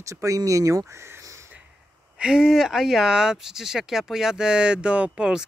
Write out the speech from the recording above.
Czy po imieniu. A ja, przecież jak ja pojadę do Polski,